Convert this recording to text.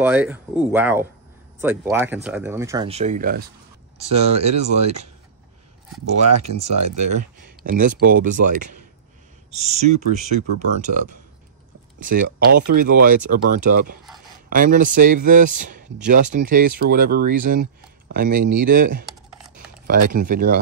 Light. Ooh, wow. It's like black inside there. Let me try and show you guys. So it is like black inside there. And this bulb is like super, super burnt up. See, all three of the lights are burnt up. I am going to save this just in case for whatever reason I may need it. If I can figure out